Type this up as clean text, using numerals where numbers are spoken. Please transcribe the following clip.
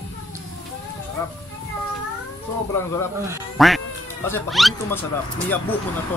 Sarap. Sobrang sarap. Kasi pag hindi ito masarap, niyabo ko na to.